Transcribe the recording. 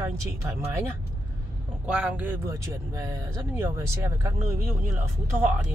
Anh chị thoải mái nhá. Hôm qua em vừa chuyển về rất nhiều về xe về các nơi, ví dụ như là ở Phú Thọ thì.